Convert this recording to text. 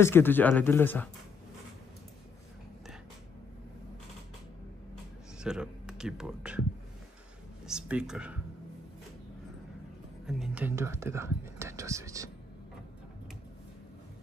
སྐད་དུ་ཅི་ཨ་ལེ་འདི་ལ་ས། Setup keyboard, speaker, Nintendo དེ་དང་Nintendo Switch.